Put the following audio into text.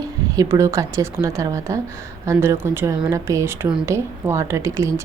ఇప్పుడు కట్ చేసుకున్న తర్వాత అందులో కొంచెం ఏమైనా పేస్ట్ ఉంటే వాటర్ క్లీన్.